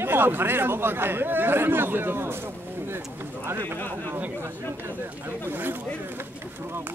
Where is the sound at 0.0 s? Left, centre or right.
Right.